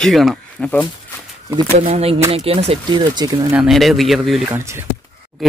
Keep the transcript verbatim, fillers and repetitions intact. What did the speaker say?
കാണാം. അപ്പം ഇതിപ്പോൾ ഞാൻ ഇങ്ങനെയൊക്കെയാണ് സെറ്റ് ചെയ്ത് വെച്ചേക്കുന്നത്. ഞാൻ നേരെ റിയർ വ്യൂവിൽ കാണിച്ചു തരാം. ഓക്കെ.